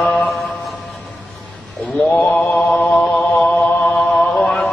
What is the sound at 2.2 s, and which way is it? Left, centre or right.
Mantra, left.